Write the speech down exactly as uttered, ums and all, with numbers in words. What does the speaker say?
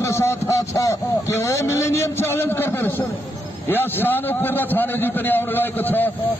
थाहा छ के हो millennium challenge corporation. यहाँ सानो पूर्ण छानेजी पनि आउनु भएको छ।